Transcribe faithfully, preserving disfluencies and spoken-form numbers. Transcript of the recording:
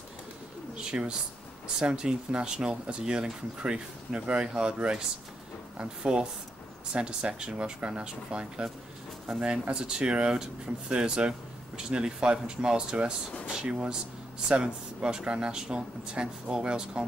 She was seventeenth national as a yearling from Crieff in a very hard race, and fourth centre section Welsh Grand National Flying Club. And then as a two-year-old from Thurso, which is nearly five hundred miles to us, she was seventh Welsh Grand National and tenth All Wales Con.